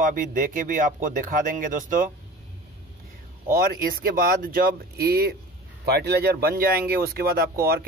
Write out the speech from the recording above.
अभी दे के भी आपको दिखा देंगे दोस्तों। और इसके बाद जब ये फर्टिलाइजर बन जाएंगे उसके बाद आपको और